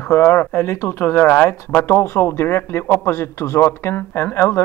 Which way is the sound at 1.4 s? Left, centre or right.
Left.